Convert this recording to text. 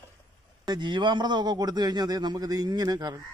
ജീവാമൃതമൊക്കെ കൊടുത്തു കഴിഞ്ഞാൽ നമുക്കിത് ഇങ്ങനെ.